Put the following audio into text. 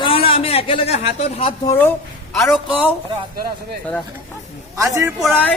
তেনেহ'লে আমি একেলগে হাতত হাত ধৰো আৰু কওঁ, আজিৰ পৰাই।